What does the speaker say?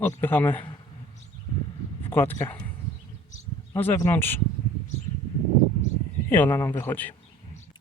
Odpychamy wkładkę na zewnątrz i ona nam wychodzi.